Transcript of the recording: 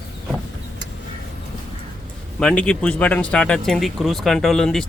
బండికి push button start వచ్చింది, cruise control ఉంది.